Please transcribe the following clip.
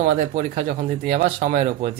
তোমাদের পরীক্ষা যখন দিতে যাবা সময়ের উপর।